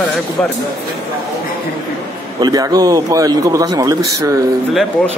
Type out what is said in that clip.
Είναι κουμπάρι μου. Ολυμπιακό ελληνικό πρωτάθλημα βλέπεις; Βλέπω όσο.